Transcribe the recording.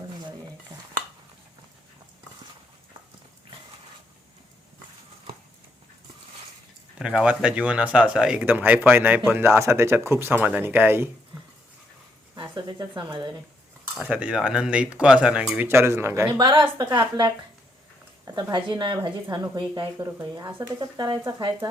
तर गावातला जीवन असा असा एकदम हायफाय नाही, पण असा त्याच्यात खूप समाधानी. काय आई? असं त्याच्यात समाधान आहे. असा त्याच्यात आनंद इतको असा ना की विचारूच ना काय. आणि बरं असतं का आपल्याक, आता भाजी नाही, भाजी थानू खई, काय करू खई, असं त्याच्यात करायचं खायचं.